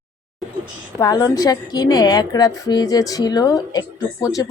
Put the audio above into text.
পালং শাক কিনে এক রাত ফ্রিজে ছিল, একটু পচে।